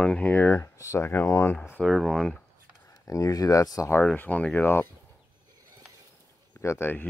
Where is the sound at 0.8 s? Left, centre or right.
Left.